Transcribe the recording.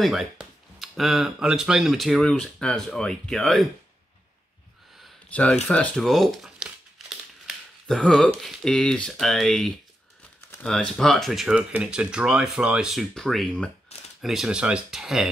Anyway, I'll explain the materials as I go. So first of all, the hook is it's a partridge hook, and it's a Dryfly Supreme, and it's in a size 10.